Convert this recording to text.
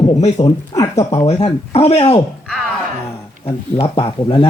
ผมไม่สนอัดกระเป๋าให้ท่าน เอาไม่เอา ท่านรับปากผมแล้วนะ